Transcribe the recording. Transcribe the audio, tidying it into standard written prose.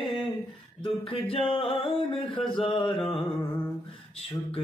दुख जान हजारां, शुक्र।